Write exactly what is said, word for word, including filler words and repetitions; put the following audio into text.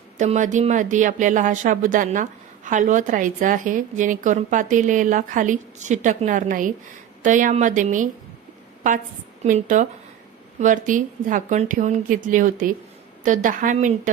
तर मधी मधी आपल्याला हा साबुदाणा हलवत राहायचा आहे, जेणेकरून पातेल्याला खाली चिटकणार नाही. तर यामध्ये मी पाच मिनटं वरती झाकण ठेवून घेतले होते. तर दहा मिनटं.